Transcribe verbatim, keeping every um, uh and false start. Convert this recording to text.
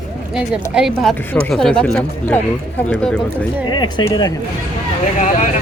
এই যে এই ভাত একটু শসা চাইছিলাম, লেবু লেবু দেবো তাই। এক সাইডে রাখেন।